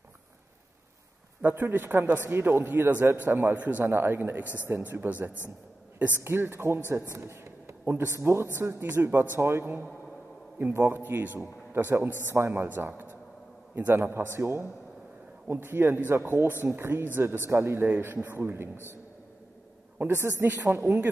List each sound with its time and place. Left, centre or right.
1.4 s a man's voice: right
12.6 s a man's voice: right
20.0 s a man's voice: right
20.8 s speech: right